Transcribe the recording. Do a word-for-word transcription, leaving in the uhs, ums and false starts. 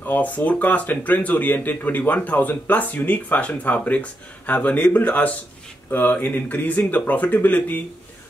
Of forecast and trends oriented twenty-one thousand plus unique fashion fabrics have enabled us uh, in increasing the profitability.